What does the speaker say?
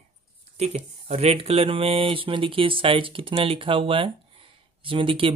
ठीक है। और रेड कलर में इसमें देखिए साइज कितना लिखा हुआ है, इसमें देखिए।